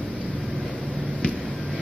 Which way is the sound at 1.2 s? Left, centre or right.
Left.